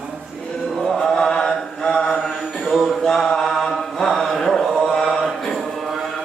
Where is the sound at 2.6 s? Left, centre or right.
Centre.